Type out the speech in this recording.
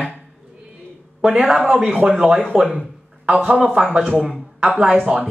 วันนี้เรามีคน100 คน เอาเข้ามาฟังประชุม upline สอน